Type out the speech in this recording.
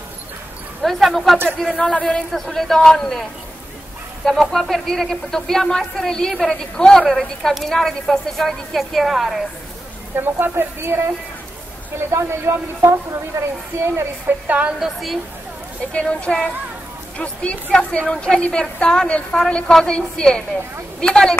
Noi siamo qua per dire no alla violenza sulle donne, siamo qua per dire che dobbiamo essere libere di correre, di camminare, di passeggiare, di chiacchierare. Siamo qua per dire che le donne e gli uomini possono vivere insieme rispettandosi e che non c'è giustizia se non c'è libertà nel fare le cose insieme. Viva le